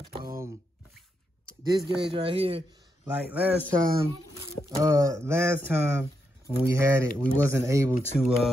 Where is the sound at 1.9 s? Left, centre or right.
Right.